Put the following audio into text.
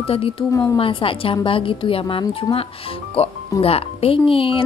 Tadi tuh mau masak cambah gitu ya Mam, cuma kok nggak pengen.